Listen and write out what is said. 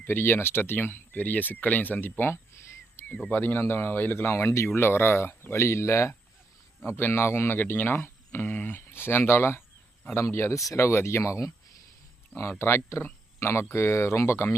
பெரிய நஷ்டத்தையும் பெரிய சிக்கலையும் சந்திப்போம். இப்போ பார்த்திங்கன்னா அந்த வயலுக்கெல்லாம் வண்டி உள்ளே வர வழி இல்லை. அப்போ என்ன ஆகும்னு கேட்டிங்கன்னா சேர்ந்தால நட முடியாது, செலவு அதிகமாகும். டிராக்டர் நமக்கு ரொம்ப கம்மி.